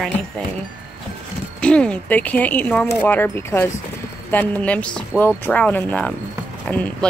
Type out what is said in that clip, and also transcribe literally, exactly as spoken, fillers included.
Anything. They can't eat normal water because then the nymphs will drown in them and like.